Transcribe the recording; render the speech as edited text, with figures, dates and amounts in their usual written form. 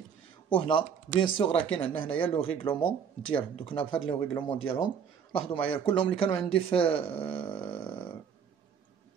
وهنا bien sûr راه كاين عندنا هنايا le règlement ديالهم. Donc هنا في هاد le règlement ديالهم، لاحظوا معايا كلهم اللي كانوا عندي في.